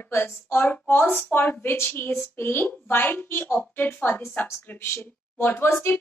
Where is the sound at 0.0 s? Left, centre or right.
Left.